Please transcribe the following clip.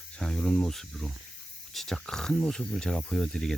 자, 이런 모습으로 진짜 큰 모습을 제가 보여드리겠습니다.